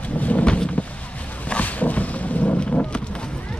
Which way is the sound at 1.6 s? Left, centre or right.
Left.